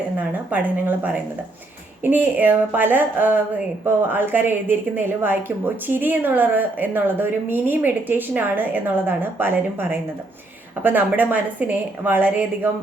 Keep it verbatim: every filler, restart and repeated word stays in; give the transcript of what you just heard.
എന്നാണ് പഠനങ്ങൾ പറയുന്നത്. ഇനി പല ഇപ്പോൾ ആൾക്കാർ എഴുതിയിരിക്കുന്നതിൽ വായിക്കുമ്പോൾ ചിരി എന്നുള്ളത് എന്നുള്ളത് ഒരു മിനി മെഡിറ്റേഷൻ ആണ് എന്നുള്ളതാണ് പലരും പറയുന്നത്. അപ്പം നമ്മുടെ മനസ്സിനെ വളരെയധികം.